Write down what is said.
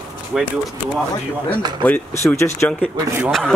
Wait, do you want? Wait, should we just junk it? Wait, do you want me to?